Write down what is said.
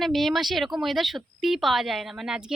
মে মাসে এরকম ওয়েদার সত্যিই পাওয়া যায় না। মানে আজকে।